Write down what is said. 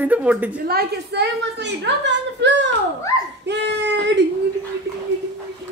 പൊട്ടിച്ച്. You like it so much that you drop it on the floor. Yeah. Ding, ding, ding, ding.